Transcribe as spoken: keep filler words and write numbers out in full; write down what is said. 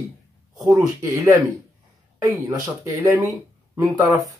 خروج إعلامي، اي نشاط إعلامي من طرف.